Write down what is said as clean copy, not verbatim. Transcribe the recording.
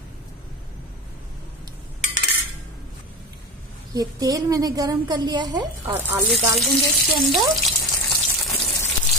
ये तेल मैंने गरम कर लिया है और आलू डाल देंगे इसके अंदर।